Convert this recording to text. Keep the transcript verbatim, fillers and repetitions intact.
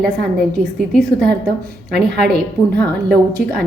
सांध्यांची स्थिती सुधारतं आणि हाडे पुन्हा लवचिक आणि.